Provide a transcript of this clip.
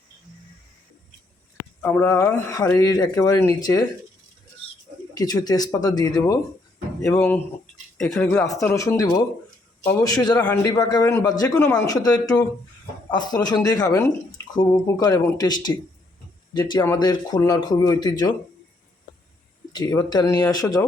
আমরা হাঁড়ির একেবারে নিচে কিছু তেজপাতা দিয়ে দেব এবং এখানে কিছু আস্ত রসুন দিব। অবশ্যই যারা হান্ডি পাকাবেন বা যে কোনো মাংসতে একটু আস্ত রসুন দিয়ে খাবেন, খুব উপকার এবং টেস্টি, যেটি আমাদের খুলনার খুবই ঐতিহ্য। জি, এবার তেল নিয়ে আসো, যাও।